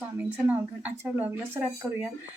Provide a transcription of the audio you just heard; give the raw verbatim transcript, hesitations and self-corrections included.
स्वामींचं नाव घेऊन आजच्या व्लॉगला सुरुवात करूया.